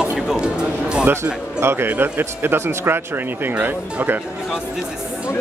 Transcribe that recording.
Off you go. Does it? Okay, it doesn't scratch or anything, right? Okay. Because this is.